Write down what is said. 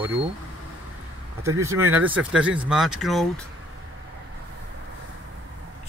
Vodu. A teď bychom měli na 10 vteřin zmáčknout.